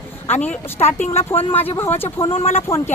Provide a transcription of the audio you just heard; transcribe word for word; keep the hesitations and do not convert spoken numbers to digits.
आणि स्टार्टिंगला फोन माझ्या भावाच्या फोनवरून मला फोन केला.